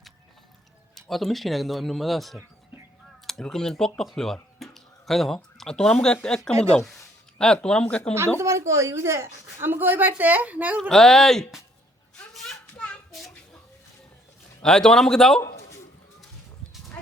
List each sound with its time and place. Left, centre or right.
0.9 s speech: centre
8.4 s speech: right
9.6 s a woman's voice: right
10.8 s speech: centre
14.6 s speech: centre